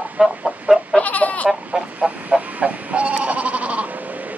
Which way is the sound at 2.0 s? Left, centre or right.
Right.